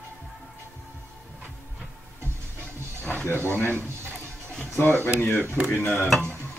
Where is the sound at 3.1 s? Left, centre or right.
Left.